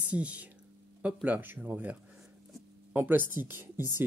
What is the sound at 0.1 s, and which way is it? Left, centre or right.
Speech, centre.